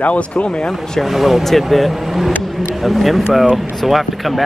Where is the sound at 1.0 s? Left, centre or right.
Centre.